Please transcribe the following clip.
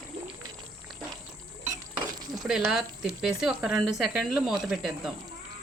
ఇప్పుడు ఇలా తిప్పేసి ఒక 2 సెకండ్లు మూత పెట్టేద్దాం.